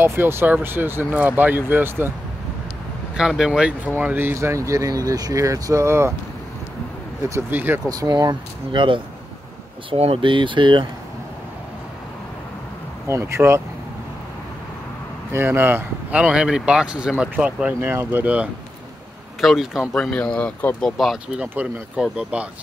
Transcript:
Field Services in Bayou Vista. Kind of been waiting for one of these. I didn't get any this year. It's a vehicle swarm. We got a swarm of bees here on a truck. And I don't have any boxes in my truck right now, but Cody's gonna bring me a cardboard box. We're gonna put them in a cardboard box.